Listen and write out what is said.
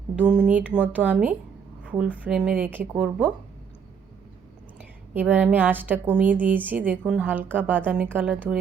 2 minute মতো আমি ফুল ফ্লেমে রেখে করব। এবার আমি আঁচটা কমিয়ে দিয়েছি। দেখুন হালকা বাদামি কালার ধরে।